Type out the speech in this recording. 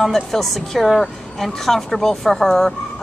That feels secure and comfortable for her.